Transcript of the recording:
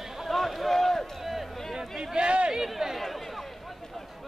Bien, Pipe.